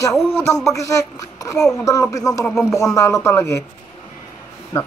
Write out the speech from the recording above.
Ya, udang bagisek. Wow, udang lapit ng tropang Bucandala talaga e.